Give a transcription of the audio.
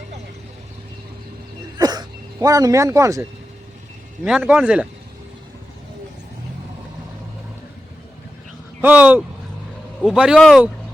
કોણ આનું મેન કોણ છે? મેન કોણ છે? લે હો, ઉભા રહ્યો.